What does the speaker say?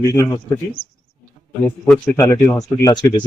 Hospital এবং super speciality hospital আজকে।